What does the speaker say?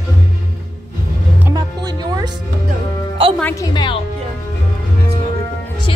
Am I pulling yours? No. Oh, mine came out. Yeah. That's why we pull.